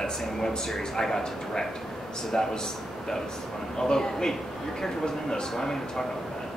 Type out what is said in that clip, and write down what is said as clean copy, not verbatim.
That same web series I got to direct. So that was fun. Although, wait, your character wasn't in those, so why am I even talking about that?